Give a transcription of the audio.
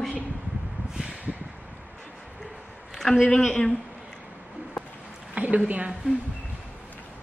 Shit. I'm leaving it in. I eat the whole thing ah.